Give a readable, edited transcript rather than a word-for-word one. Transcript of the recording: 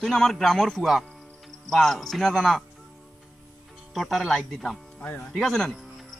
তুই না আমার গ্রামর ফুয়া বা চিনা জানা, তোরটারে লাইক দিতাম। হয়, হয়। ঠিক আছে না নি?